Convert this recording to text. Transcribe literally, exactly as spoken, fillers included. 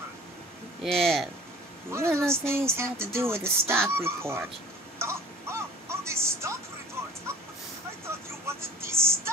Yeah. What do those things have to do with the stock report? Oh, oh, oh, the stock report. I thought you wanted the stock.